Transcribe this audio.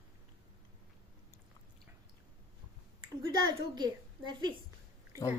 Güzel, çok iyi. Nefis. Güzel.